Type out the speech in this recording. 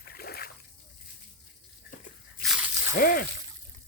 เฮ้ย